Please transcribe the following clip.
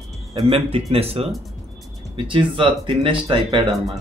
mm thickness, which is the thinnest iPad అనమాట.